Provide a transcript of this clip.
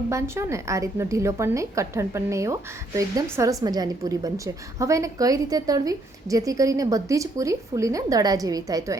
બાંધશો ને આ રીતનો ઢીલો પણ નહીં, કઠણ પણ નહીં એવો, તો એકદમ સરસ મજાની પૂરી બનશે. હવે એને કઈ રીતે તળવી જેથી કરીને બધી જ પૂરી ફૂલીને દડા જેવી થાય, તો.